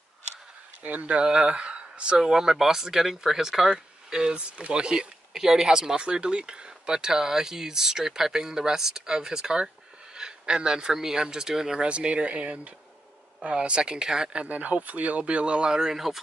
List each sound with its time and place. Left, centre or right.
0.8 s speech: right
5.3 s speech: centre
11.8 s speech: right
14.3 s speech: right
14.6 s speech: right; by 16.2 s centre